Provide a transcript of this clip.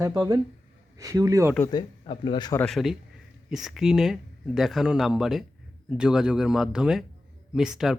পাবেন? শিউলি অটোতে। আপনারা সরাসরি স্ক্রিনে দেখানো নাম্বারে যোগাযোগের মাধ্যমে মিস্টার।